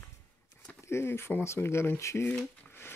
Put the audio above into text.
E informação de garantia.